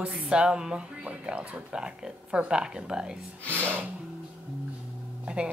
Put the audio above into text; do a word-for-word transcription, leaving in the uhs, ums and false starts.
Some workouts with back for back and bis. So I think.